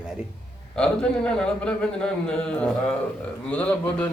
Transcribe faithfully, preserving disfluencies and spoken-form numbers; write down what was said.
மாதிரி. அதுதான் நான் நலப்பற நான் முதல்ல போட்டு.